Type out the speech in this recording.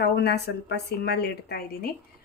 ಸ್ಟವ್ನ ಸ್ವಲ್ಪ ಸಿಮ್ಮಲ್ಲಿ ಇಡ್ತಾ ಇದ್ದೀನಿ.